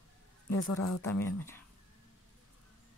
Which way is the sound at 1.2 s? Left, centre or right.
Centre.